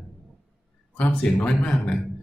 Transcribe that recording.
ความเสี่ยงน้อยมากนะ